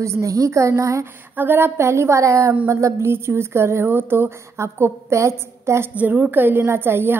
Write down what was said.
Use नहीं करना है। अगर आप पहली बार मतलब ब्लीच यूज़ कर रहे हो तो आपको पैच टेस्ट ज़रूर कर लेना चाहिए।